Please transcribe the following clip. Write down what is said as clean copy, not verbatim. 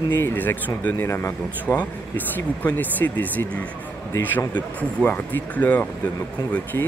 Les actions Donner la main don de soi. Et si vous connaissez des élus, des gens de pouvoir, dites-leur de me convoquer.